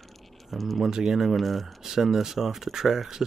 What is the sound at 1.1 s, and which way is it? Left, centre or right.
Speech, centre.